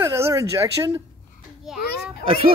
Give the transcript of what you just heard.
Another injection? Yeah. I feel